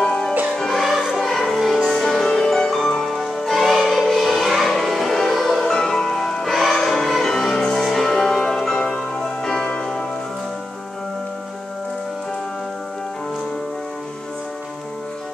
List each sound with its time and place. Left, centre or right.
0.0 s music: centre
0.7 s music: centre
3.0 s music: centre
5.7 s music: centre